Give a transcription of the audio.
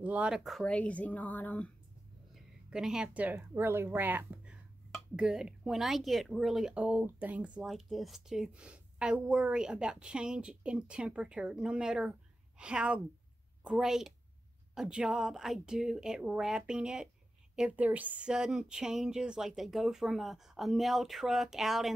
A lot of crazing on them. Gonna have to really wrap good. When I get really old things like this too, I worry about change in temperature. No matter how great a job I do at wrapping it, if there's sudden changes, like they go from a mail truck out in